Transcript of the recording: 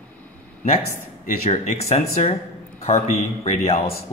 Next is your extensor carpi radialis